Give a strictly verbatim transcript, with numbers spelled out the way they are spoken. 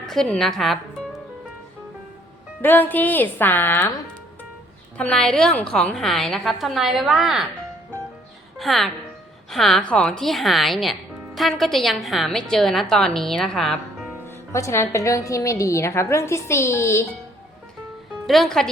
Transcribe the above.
ขึ้นนะครับ เรื่องที่สาม ทำนายเรื่องของหายนะครับทำนายไว้ว่า หาก หาของที่หายเนี่ยท่านก็จะยังหาไม่เจอนะตอนนี้นะครับ เพราะฉะนั้นเป็นเรื่องที่ไม่ดีนะครับ เรื่องที่สี่ เรื่องคดี